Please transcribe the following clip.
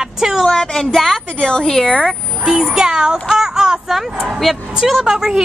Tulip and Daffodil here. These gals are awesome. We have Tulip over here.